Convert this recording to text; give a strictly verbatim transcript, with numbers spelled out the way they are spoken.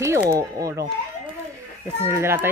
O, o no. Este es el de la talla.